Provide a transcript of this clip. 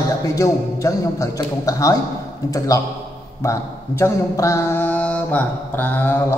រយៈពេលយូរអញ្ចឹងខ្ញុំត្រូវចុចកុងតាក់ហើយខ្ញុំចុច lock បាទអញ្ចឹងខ្ញុំប្រើបាទប្រើ។